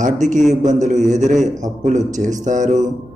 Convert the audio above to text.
ఆర్థిక ఇబ్బందులు ఎదురై అప్పులు చేస్తారు.